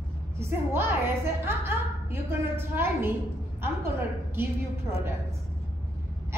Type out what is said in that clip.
She said, why? I said, you're going to try me. I'm going to give you products.